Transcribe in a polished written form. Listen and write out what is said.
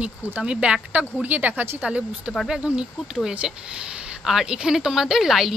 নিখুঁত। আমি ব্যাগটা ঘুরিয়ে দেখাচ্ছি, তাহলে বুঝতে পারবে, একদম নিখুঁত রয়েছে। আর এখানে তোমাদের লাইনিং।